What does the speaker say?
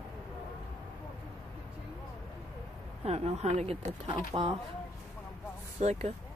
I don't know how to get the top off. It's like a